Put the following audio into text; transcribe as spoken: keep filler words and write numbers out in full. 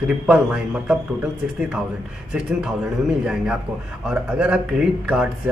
Triple nine, मतलब total sixty thousand sixteen thousand में मिल जाएंगे आपको। और अगर आप क्रेडिट कार्ड से।